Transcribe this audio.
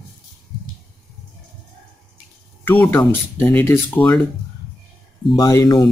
Two terms, then it is called binomial.